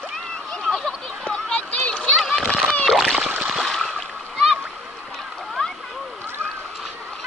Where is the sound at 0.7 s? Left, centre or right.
Centre.